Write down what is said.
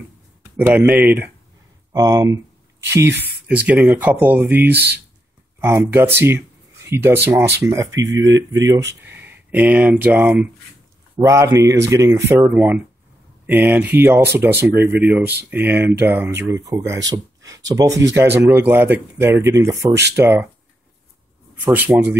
That I made. Keith is getting a couple of these. Gutsy, he does some awesome FPV videos. And Rodney is getting the third one. And he also does some great videos and is a really cool guy. So both of these guys, I'm really glad that are getting the first ones of these.